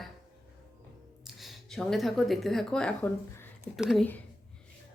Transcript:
সঙ্গে থাকো, দেখতে থাকো। এখন একটুখানি।